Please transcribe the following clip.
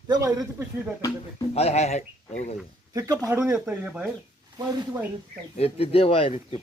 त्या वायरीची पिशवी द्या त्याच्यापेक्षा. हाय हाय हाय, हो बाई. ठिक्क फाडून येतं हे बाहेर. वायरीची काय? ए, ते देव आहे रे ते.